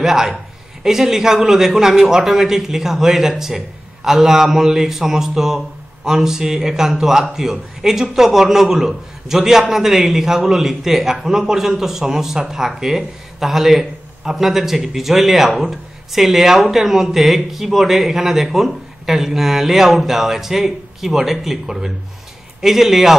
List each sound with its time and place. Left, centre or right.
0.0 s a man's voice: centre